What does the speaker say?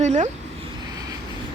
Görelim.